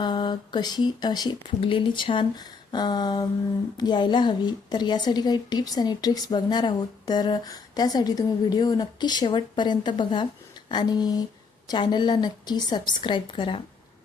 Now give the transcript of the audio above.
कशी अशी फुगलेली छान यायला हवी, तर यासाठी काही टिप्स आणि ट्रिक्स बघणार आहोत. तर त्यासाठी तुम्ही व्हिडिओ नक्की शेवटपर्यंत बघा आणि चॅनलला नक्की सबस्क्राईब करा.